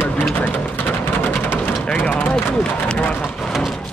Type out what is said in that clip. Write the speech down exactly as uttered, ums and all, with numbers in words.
Guys do your thing. There you go, homie. Thank you. You're welcome.